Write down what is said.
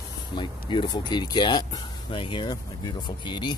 My beautiful kitty cat right here, my beautiful kitty.